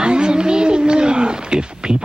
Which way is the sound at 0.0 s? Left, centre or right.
Right.